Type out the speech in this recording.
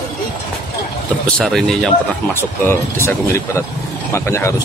Terbesar ini yang pernah masuk ke Desa Kemiri Barat. Makanya harus